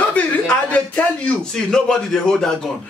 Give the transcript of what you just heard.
No be I dey tell you. See, nobody dey hold that gun.